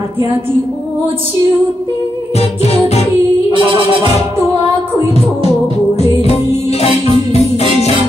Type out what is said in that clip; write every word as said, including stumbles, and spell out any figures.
听见乌树在叫天，大开土袂离。